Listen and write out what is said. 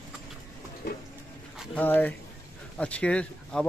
High, আজকের আবার।